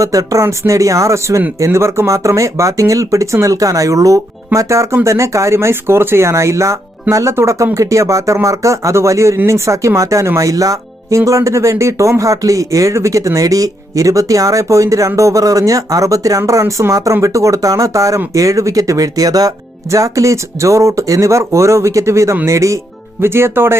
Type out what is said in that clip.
28 runs നേടിയ R Ashwin എന്നിവർക്ക് മാത്രമേ ബാറ്റിംഗിൽ പിടിച്ചു നിൽക്കാനായുള്ളൂ. മറ്റാർക്കും തന്നെ കാര്യമായി സ്കോർ ചെയ്യാനായില്ല. നല്ല തുടക്കം കിട്ടിയ ബാറ്റർമാർക്ക് അത് വലിയൊരു ഇന്നിംഗ്സാക്കി മാറ്റാനുമായില്ല. ഇംഗ്ലണ്ടിനു വേണ്ടി Tom Hartley 7 wicket നേടി. 26.2 ഓവർ എറിഞ്ഞ് 62 റൺസ് മാത്രം വിട്ടുകൊടുത്താണ് താരം 7 വിക്കറ്റ് വീഴ്ത്തിയത്. ജാക്ക് ലീച്ച്, ജോ റൂട്ട് എന്നിവർ ഓരോ വിക്കറ്റ് വീതം നേടി. വിജയത്തോടെ.